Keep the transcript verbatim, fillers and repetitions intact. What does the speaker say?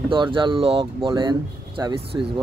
দরজার লক বলেন, চাবির সুইচ।